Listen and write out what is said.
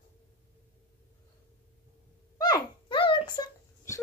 Hey, that looks.